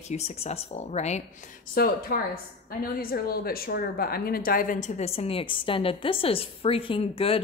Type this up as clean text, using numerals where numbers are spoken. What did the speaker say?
You successful, right? So Taurus, I know these are a little bit shorter, but I'm going to dive into this in the extended. This is freaking good.